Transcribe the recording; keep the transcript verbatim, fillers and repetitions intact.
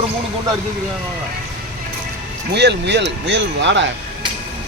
ஒரு மூணு கூண்டு அடிச்சு வச்சிருக்காங்க. முயல் முயல் முயல் வாடா.